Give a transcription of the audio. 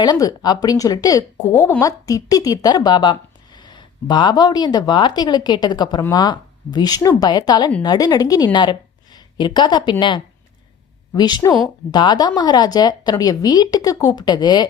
கிளம்பு அப்படின்னு சொல்லிட்டு கோபமா திட்டி தீர்த்தார் பாபா. பாபாவுடைய அந்த வார்த்தைகளை கேட்டதுக்கு அப்புறமா விஷ்ணு பயத்தால நடுநடுங்கி நின்னாரு. இருக்காதா பின்ன? விஷ்ணு தாதா மகாராஜ தன்னுடைய வீட்டுக்கு கூப்பிட்டது.